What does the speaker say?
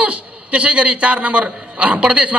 त्यसै गरी 4 नम्बर प्रदेशमा।